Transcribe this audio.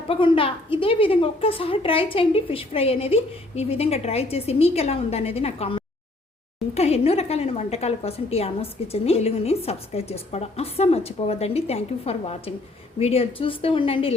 తప్పకుండా ఇదే విధంగా ఒక్కసారి ట్రై చేయండి. ఫిష్ ఫ్రై అనేది ఈ విధంగా ట్రై చేసి మీకు ఎలా ఉందనేది నాకు కామెంట్. ఇంకా ఎన్నో రకాలైన వంటకాల కోసం టీ అనూస్ కిచెన్ని తెలుగుని సబ్స్క్రైబ్ చేసుకోవడం అస్సలు మర్చిపోవద్దండి. Thank you for watching. వీడియోలు చూస్తూ ఉండండి.